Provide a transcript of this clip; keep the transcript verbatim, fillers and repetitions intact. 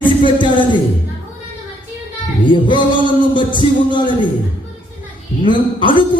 విడిచిపెట్టాడని, ప్రభువు నన్ను మర్చి ఉన్నాడని యెహోవా నన్ను మర్చి ఉన్నాడని అనుకొనుచున్నది. అనుకు.